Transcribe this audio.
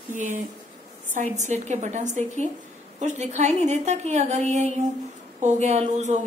ये side slit के buttons देखिए, कुछ दिखाई नहीं देता कि अगर ये यूं हो गया, लूज हो।